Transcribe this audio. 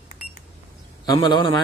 اما لو أنا معايا.